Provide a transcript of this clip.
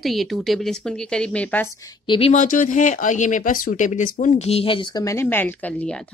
तो ये 2 table spoon के करीब मेरे पास ये भी मौजूद है और ये मेरे पास 2 टेबल स्पून घी है जिसको मैंने मेल्ट कर लिया था।